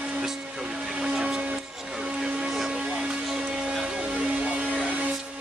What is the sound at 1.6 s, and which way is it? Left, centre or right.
Music, centre.